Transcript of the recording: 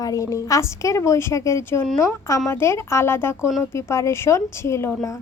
পারিনি। আজকের বৈশাখের জন্য আমাদের আলাদা কোনো প্রিপারেশন ছিল না।